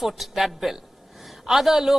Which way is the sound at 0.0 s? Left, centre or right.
Centre.